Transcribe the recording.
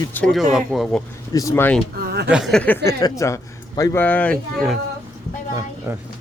챙겨 갖고 가고. It's mine. 자, 바이바이. 예. Bye bye.